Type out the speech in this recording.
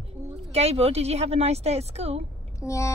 Gabriel, did you have a nice day at school? Yeah.